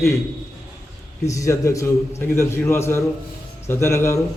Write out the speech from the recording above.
PCC అధ్యక్షులు సంగీతం శ్రీనివాస్ గారు, సత్యన గారు.